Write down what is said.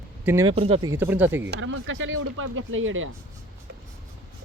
ते निम्यापर्यंत जाते, इथंपर्यंत जाते की. अरे मग कशाला एवढं पाईप घेतलं येड्या?